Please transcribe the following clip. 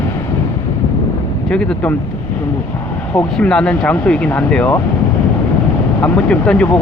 저기도 좀 호기심 나는 장소이긴 한데요. 한번 좀 던져보고.